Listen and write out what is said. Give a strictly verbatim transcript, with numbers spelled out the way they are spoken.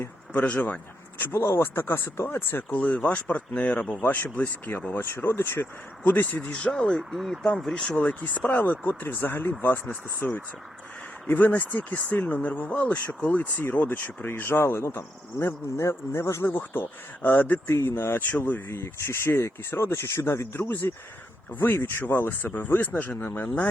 Переживання. Чи була у вас така ситуація, коли ваш партнер або ваші близькі, або ваші родичі кудись від'їжджали і там вирішували якісь справи, котрі взагалі вас не стосуються? І ви настільки сильно нервували, що коли ці родичі приїжджали, ну там не, не, неважливо хто, дитина, чоловік, чи ще якісь родичі, чи навіть друзі, ви відчували себе виснаженими.